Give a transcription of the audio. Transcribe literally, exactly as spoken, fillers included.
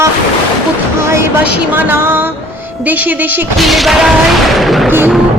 কোথায় বা সীমানা, দেশে দেশে খেলে বেড়ায় কেউ।